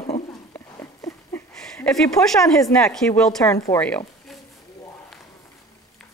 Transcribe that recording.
If you push on his neck, he will turn for you.